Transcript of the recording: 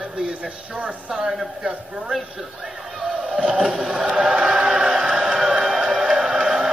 Is a sure sign of desperation.